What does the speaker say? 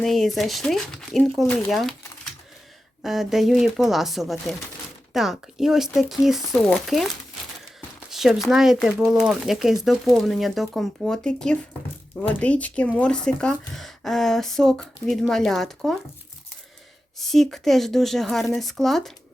Неї зайшли, інколи я даю їй поласувати. Так, і ось такі соки, щоб, знаєте, було якесь доповнення до компотиків, водички, морсика, сок від Малятко. Сік теж дуже гарний склад.